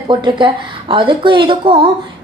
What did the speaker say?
போட்டிருக்க, அதுக்கும் இதுக்கும்.